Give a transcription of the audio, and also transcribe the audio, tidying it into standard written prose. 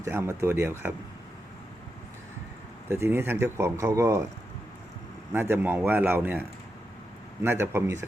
จะเอามาตัวเดียวครับ แต่ทีนี้ทางเจ้าของเขาก็ น่าจะมองว่าเราเนี่ย น่าจะพอมี